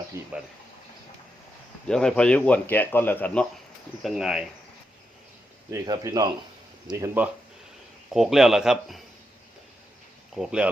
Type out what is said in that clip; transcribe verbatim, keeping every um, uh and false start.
พี่บัดนี้ เดี๋ยวให้พ่อใหญ่อ้วนแกะก่อนแล้วกันเนาะมันจะง่าย นี่ครับพี่น้อง นี่เห็นบ่ โขกแล้วล่ะครับ โขกแล้ว